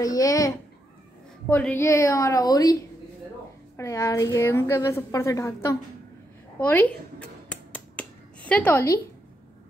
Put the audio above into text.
ये और ये हमारा ओरी। अरे यार ये उनके बस ऊपर से ढकता हूँ। ओरी से तौली।